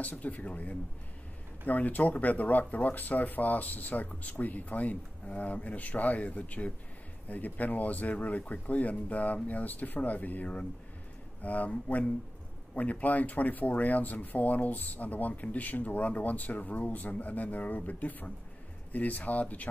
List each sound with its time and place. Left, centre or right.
0.0 s speech: left